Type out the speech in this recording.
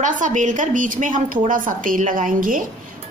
थोड़ा सा बेलकर बीच में हम थोड़ा सा तेल लगाएंगे।